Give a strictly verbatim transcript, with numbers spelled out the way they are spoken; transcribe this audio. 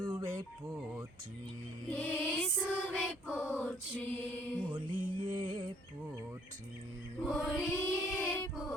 போற்றி. இயேசுவே போற்றி. ஒளியே போற்றி. ஒளியே.